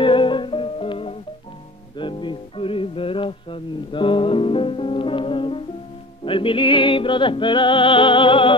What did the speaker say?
De mis primeras andanzas, en mi libro de esperanza.